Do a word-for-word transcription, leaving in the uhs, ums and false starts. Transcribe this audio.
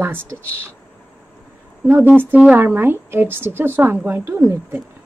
Last stitch. Now these three are my edge stitches, so I'm going to knit them.